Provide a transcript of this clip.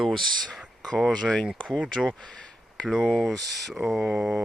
Plus korzeń kudżu plus.